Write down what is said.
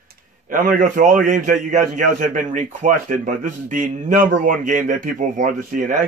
And I'm going to go through all the games that you guys and gals have been requesting, but this is the number one game that people have wanted to see. And